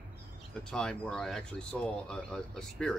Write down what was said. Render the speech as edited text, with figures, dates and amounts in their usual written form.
A time where I actually saw a spirit.